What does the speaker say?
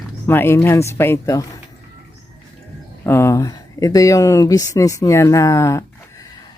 Ma-enhance pa ito. Oh, ito yung business niya na.